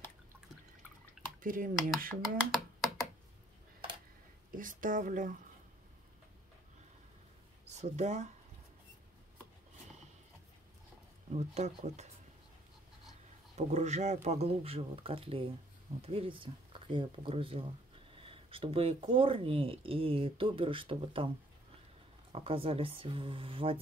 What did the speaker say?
Перемешиваю и ставлю сюда вот так вот, погружаю поглубже вот каттлею. Вот видите, как я ее погрузила? Чтобы и корни, и туберы, чтобы там оказались в воде.